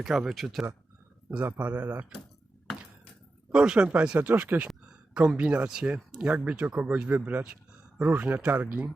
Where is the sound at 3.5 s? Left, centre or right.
Centre.